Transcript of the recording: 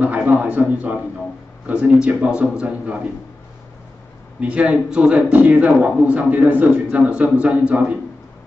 海报还算印刷品哦，可是你简报算不算印刷品？你现在坐在贴在网络上、贴在社群上的，算不算印刷品？